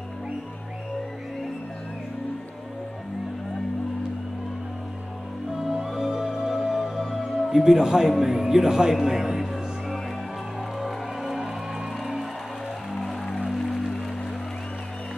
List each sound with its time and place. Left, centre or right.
5.7 s music: centre
8.3 s speech: centre
10.8 s music: centre
12.9 s music: centre